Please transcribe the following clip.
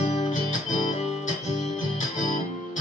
(no speech)